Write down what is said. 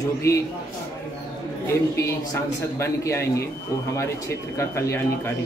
जो भी एमपी सांसद बन के आएंगे वो हमारे क्षेत्र का कल्याणकारी।